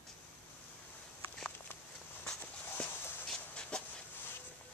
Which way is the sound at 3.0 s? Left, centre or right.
Left.